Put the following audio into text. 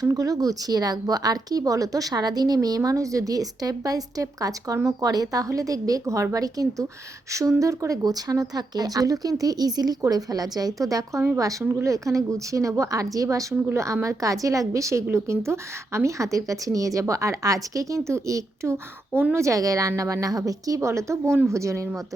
বাসনগুলো গুছিয়ে রাখবো। আর কি বলতো, সারাদিনে মেয়ে মানুষ যদি step by step কাজকর্ম করে তাহলে দেখবে ঘরবাড়ি কিন্তু সুন্দর করে গোছানো থাকে, কাজগুলো কিন্তু ইজিলি করে ফেলা যায়। তো দেখো আমি বাসনগুলো এখানে গুছিয়ে নেব, আর যে বাসনগুলো আমার কাজে লাগবে সেগুলো কিন্তু আমি হাতের কাছে নিয়ে যাব। আর আজকে কিন্তু একটু অন্য জায়গায় রান্নাবান্না হবে, কি বলতো, বনভোজনের মতো।